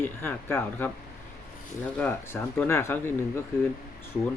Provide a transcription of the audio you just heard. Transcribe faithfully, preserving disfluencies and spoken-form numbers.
ห้าเก้านะครับ แล้วก็ สาม ตัวหน้าครั้งที่ หนึ่ง ก็คือ ศูนย์